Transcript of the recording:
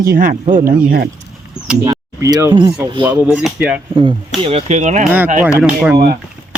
ขี้หาดเพิ่มหนังขี้หาด ปีแล้วก็หัวบ่บกอีเสีย เออ นี่เอาเครื่องเอาหน้า ก้อยพี่น้องก้อยหมู